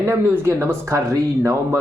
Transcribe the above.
NM ನ್ಯೂಸ್ಗೆ ನಮಸ್ಕಾರ ರೀ. ನವೆಂಬರ್.